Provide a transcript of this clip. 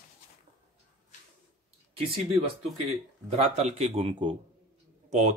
किसी भी वस्तु के धरातल के गुण को